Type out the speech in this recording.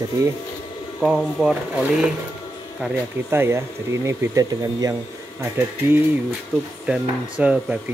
Jadi kompor oli karya kita ya. Jadi ini beda dengan yang ada di YouTube dan sebagainya.